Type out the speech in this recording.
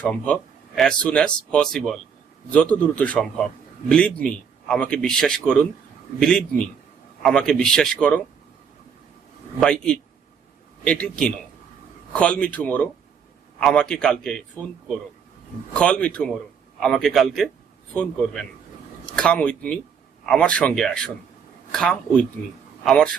সম্ভব। As soon as possible, যত দ্রুত সম্ভব। Believe me, আমাকে বিশ্বাস করুন। Believe me, আমাকে বিশ্বাস করো। Buy it, এটি কিনো। Call me tomorrow, আমাকে কালকে ফোন করো। Call me tomorrow, আমাকে কালকে ফোন করবেন। Come with me, আমার সঙ্গে আসুন। Come with me, আমার।